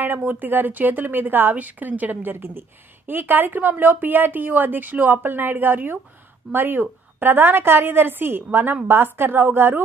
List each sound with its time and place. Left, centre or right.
0.0 s a woman's voice: right